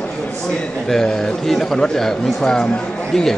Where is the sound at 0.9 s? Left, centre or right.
Centre.